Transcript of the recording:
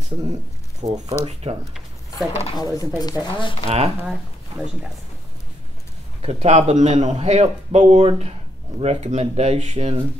For first term. Second, all those in favor say aye. Aye. Aye. Motion passes. Catawba Mental Health Board, recommendation.